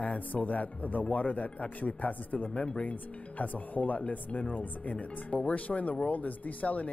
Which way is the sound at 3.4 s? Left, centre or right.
Left.